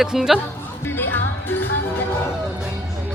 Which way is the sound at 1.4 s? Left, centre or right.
Left.